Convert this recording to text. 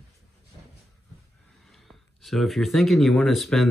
So if you're thinking you want to spend